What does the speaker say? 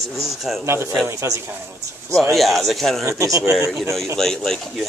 This is kind of not the friendly, fuzzy kind. Well, yeah, the kind of herpes where, you know, like you.